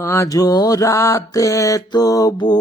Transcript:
মাঝরাতে তবু।